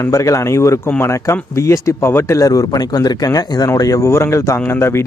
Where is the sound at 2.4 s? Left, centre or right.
Left.